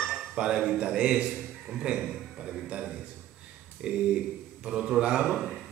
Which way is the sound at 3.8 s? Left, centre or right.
Centre.